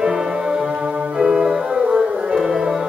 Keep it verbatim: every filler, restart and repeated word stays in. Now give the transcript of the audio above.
(no speech)